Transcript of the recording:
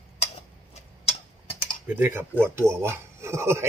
เป็นได้ครับอวดตัววะ